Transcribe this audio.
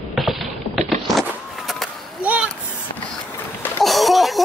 What?